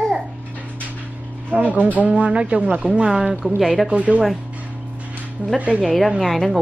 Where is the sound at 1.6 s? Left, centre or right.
Right; by 3.3 s centre.